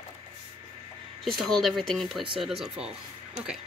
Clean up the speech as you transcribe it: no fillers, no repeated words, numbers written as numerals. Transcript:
Just to hold everything in place so it doesn't fall. Okay.